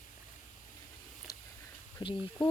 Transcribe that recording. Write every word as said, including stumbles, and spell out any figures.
그리고.